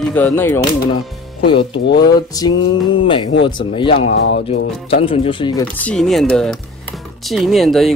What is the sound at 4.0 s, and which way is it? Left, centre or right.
Speech, left.